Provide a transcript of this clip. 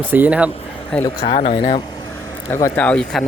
สีนะครับ ให้ลูกค้าหน่อยนะครับ แล้วก็จะเอาอีกคัน